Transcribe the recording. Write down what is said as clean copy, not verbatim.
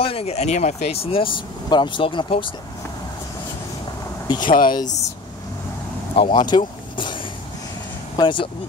I didn't get any of my face in this, but I'm still going to post it because I want to. But